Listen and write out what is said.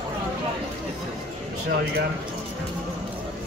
Michelle, you got it?